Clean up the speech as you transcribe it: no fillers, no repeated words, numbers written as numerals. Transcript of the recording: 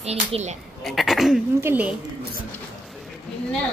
എനിക്കില്ല. എനിക്കില്ലേ? പിന്നെ.